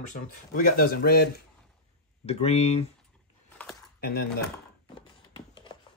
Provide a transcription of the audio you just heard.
We got those in red, the green, and then the